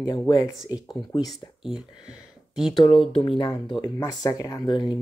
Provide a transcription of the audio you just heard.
Indian Wells e conquista il titolo dominando e massacrando.